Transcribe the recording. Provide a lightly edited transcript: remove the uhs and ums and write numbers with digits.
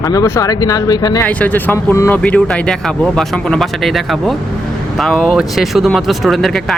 আমি অবশ্য আরেকদিন আসবো এখানে, আইসা হচ্ছে সম্পূর্ণ ভিডিওটাই দেখাবো বা সম্পূর্ণ বাসাটাই দেখাবো। তাও হচ্ছে শুধুমাত্র স্টুডেন্টদেরকে একটা।